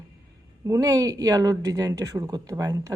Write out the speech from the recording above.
বুনে এই ইয়েলোর ডিজাইনটা শুরু করতে পারেন।